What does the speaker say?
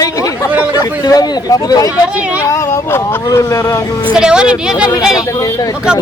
ఇక్కడ ఎవరు డిఎస్ఆర్ ఒక.